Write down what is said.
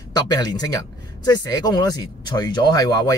特別係年青人，即係社工好多時，除咗係話喂。